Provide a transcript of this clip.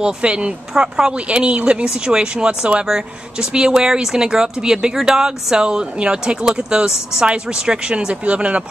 Will fit in probably any living situation whatsoever. Just be aware he's going to grow up to be a bigger dog, so, you know, take a look at those size restrictions if you live in an apartment.